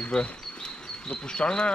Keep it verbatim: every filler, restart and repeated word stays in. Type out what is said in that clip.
Jakby dopuszczalne.